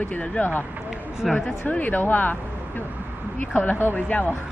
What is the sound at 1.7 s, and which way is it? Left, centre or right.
Speech, left.